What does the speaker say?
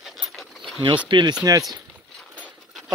Не успели снять.